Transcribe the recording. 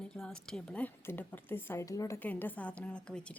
Glass table, ഇതിന്റെ പുറത്ത് സൈഡിലോട്ടൊക്കെ എന്റെ സാധനങ്ങളൊക്കെ വെച്ചിരിക്കും.